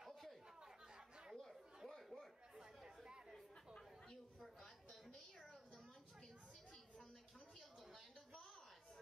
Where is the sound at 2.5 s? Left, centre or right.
Centre.